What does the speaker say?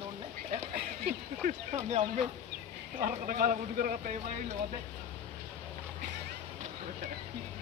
ඕනේ. අනේ අම්මේ අරකට කාලා කුඩු කරගත්තා ඒ මම ඇවිල්ලා වදේ.